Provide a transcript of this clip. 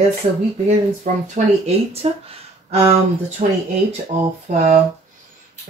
So week begins from 28, the 28th of